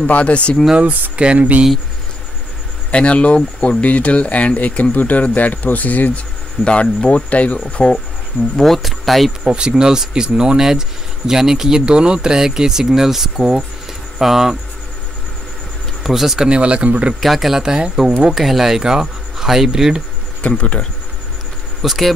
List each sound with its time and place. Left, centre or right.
0.0 s speech: left
1.1 s speech: right
2.9 s speech: left
6.6 s speech: left
7.6 s speech: centre
8.5 s speech: centre
9.4 s speech: right
11.8 s speech: right
16.0 s speech: centre
16.4 s speech: right
17.2 s speech: centre
20.4 s speech: left
21.8 s speech: centre